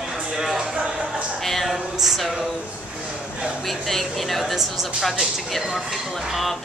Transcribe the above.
And so we think, you know, this was a project to get more people involved.